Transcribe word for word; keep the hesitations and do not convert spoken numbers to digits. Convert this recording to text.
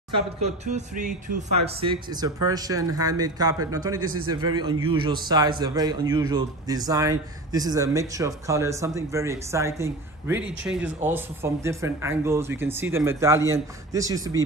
Carpet code two three two five six. It's a Persian handmade carpet. Not only this is a very unusual size, a very unusual design. This is a mixture of colors, something very exciting. Really changes also from different angles. You can see the medallion. This used to be